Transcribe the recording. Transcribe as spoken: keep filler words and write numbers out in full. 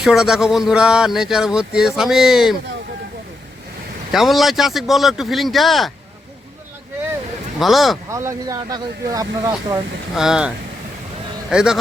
দৃশ্যটা দেখো বন্ধুরা, নেচার ভর্তি। শামিম, কেমন লাগছে আশিক বলো একটু ফিলিংটা? ভালো। ভালো লাগছে জায়গাটা, আপনারা আসতে পারেন। হ্যাঁ, এই দেখো।